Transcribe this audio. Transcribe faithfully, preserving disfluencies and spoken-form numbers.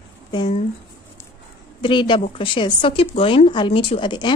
Then three double crochets. So keep going. I'll meet you at the end.